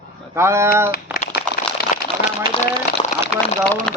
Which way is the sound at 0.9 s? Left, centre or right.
Left.